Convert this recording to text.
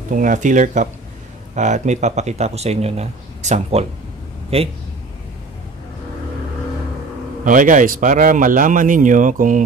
Itong filler cap at may papakita ko sa inyo na example. Okay? Okay guys, para malaman ninyo kung